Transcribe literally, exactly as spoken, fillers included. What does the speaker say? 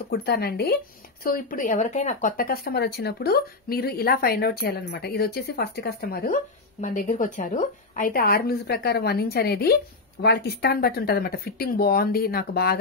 కుడతానండి. So ఇప్పుడు ఎవరికైనా కొత్త కస్టమర్ వచ్చినప్పుడు మీరు ఇలా ఫైండ్ అవుట్ చేయాలన్నమాట. ఇది వచ్చేసి ఫస్ట్ కస్టమర్ మన దగ్గరికి వచ్చారు. అయితే ఆర్మ్ లూజ్ ప్రకారం వన్ ఇంచ్ అనేది వాళ్ళకి ఇష్టాన్ని బట్టి ఉంటుంది అనమాట. ఫిట్టింగ్ బాగుంది, నాకు బాగా.